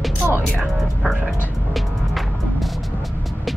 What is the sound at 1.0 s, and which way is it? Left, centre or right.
Music, centre.